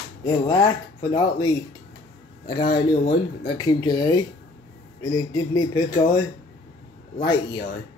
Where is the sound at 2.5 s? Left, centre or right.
Left.